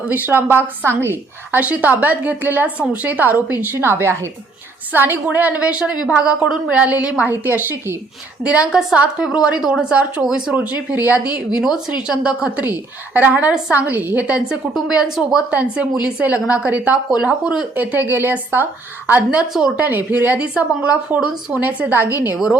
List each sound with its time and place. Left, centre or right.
0.1 s speech: right
8.4 s speech: centre
10.5 s speech: centre
11.5 s speech: centre; by 22.1 s right